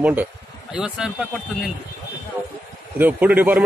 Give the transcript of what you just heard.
Amount? 50,000 ರೂಪಾಯಿ ಕೊಟ್ಟು ತಂದೀನಿ. ಇದು ಫುಡ್ ಡಿಪಾರ್ಟ್ಮೆಂಟ್.